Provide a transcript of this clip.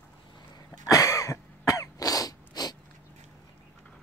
(no speech)